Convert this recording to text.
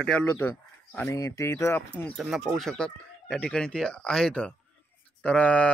आलो होतं आणि ते इथं आपण त्यांना पाहू शकतात, या ठिकाणी ते आहेत. तर.